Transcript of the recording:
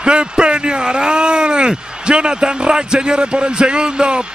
De Peñarol. Jonathan Rack, señores, por el segundo.